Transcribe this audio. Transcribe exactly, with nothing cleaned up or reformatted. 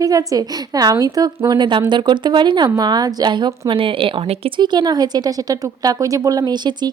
ঠিক আছে, আমি তো মানে দাম দর করতে পারি না। মা যাই হোক মানে অনেক কিছুই কেনা হয়েছে, এটা সেটা টুকটাক, ওই যে বললাম এসেছি।